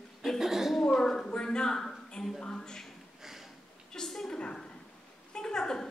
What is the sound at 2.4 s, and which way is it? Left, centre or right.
Speech, centre.